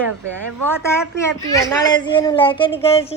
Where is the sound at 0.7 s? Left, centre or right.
Centre.